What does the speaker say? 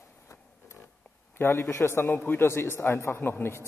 Ja, liebe Schwestern und Brüder, sie ist einfach noch nicht